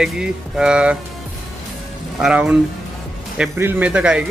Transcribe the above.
आएगी अराउंड अप्रैल मई तक आएगी।